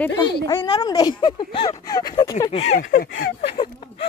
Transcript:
Ay, naram de.